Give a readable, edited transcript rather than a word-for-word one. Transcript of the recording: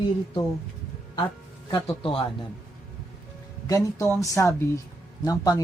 Espiritu at katotohanan. Ganito ang sabi ng Panginoon.